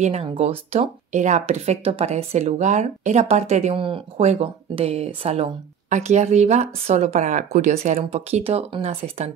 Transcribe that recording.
Bien angosto, era perfecto para ese lugar, era parte de un juego de salón. Aquí arriba, solo para curiosear un poquito, unas estanterías.